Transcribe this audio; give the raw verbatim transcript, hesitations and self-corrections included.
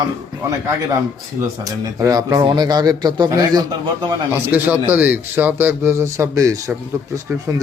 অনেক আগের আম ছিল স্যার, এমনি। আরে আপনার অনেক আগেরটা তো আপনি যে বর্তমানে আমি আজকে সাত তারিখ, সাত এক দু হাজার ছাব্বিশ, আপনি তো প্রেসক্রিপশন।